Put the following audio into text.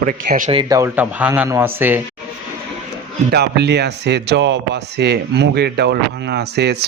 খেসারির ডাউলটা ভাঙানো আছে, ডাবলি আছে, জব আছে, মুগের ডাউল ভাঙা আছে।